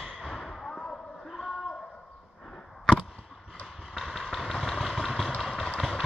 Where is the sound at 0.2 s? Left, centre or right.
Centre.